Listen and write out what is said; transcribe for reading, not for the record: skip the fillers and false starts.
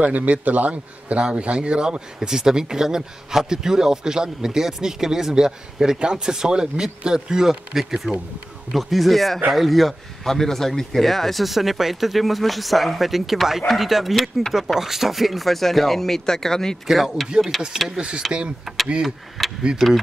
Einen Meter lang, den habe ich eingegraben. Jetzt ist der Wind gegangen, hat die Türe aufgeschlagen. Wenn der jetzt nicht gewesen wäre, wäre die ganze Säule mit der Tür weggeflogen. Und durch dieses Teil hier haben wir das eigentlich gerettet. Ja, also so eine Brettertür muss man schon sagen, bei den Gewalten, die da wirken, da brauchst du auf jeden Fall so einen 1 Meter Granit. Genau, und hier habe ich dasselbe System wie drüben.